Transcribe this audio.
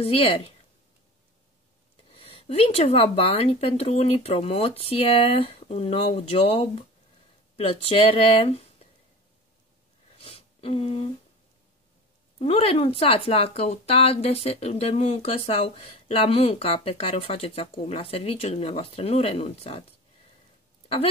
Întârzieri. Vin ceva bani pentru unii, promoție, un nou job, plăcere. Nu renunțați la a căuta de muncă sau la munca pe care o faceți acum, la serviciul dumneavoastră, nu renunțați. Aveți